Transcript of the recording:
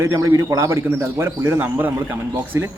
നമ്മൾ video collab അടിക്കുന്നുണ്ട്. അതുപോലെ പുള്ളിയുടെ നമ്പർ നമ്മൾ കമന്റ് ബോക്സിൽ.